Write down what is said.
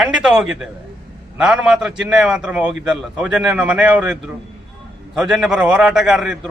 ಖಂಡಿತ ಹೋಗಿದ್ದೇವೆ. ನಾನು ಮಾತ್ರ ಚಿನ್ನಯ್ಯ ಮಾತ್ರ ಹೋಗಿದ್ದಲ್ಲ, ಸೌಜನ್ಯನ ಮನೆಯವರು ಇದ್ರು, ಸೌಜನ್ಯ ಪರ ಹೋರಾಟಗಾರರಿದ್ರು.